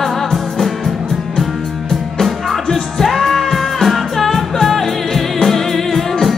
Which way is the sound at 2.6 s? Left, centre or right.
Centre.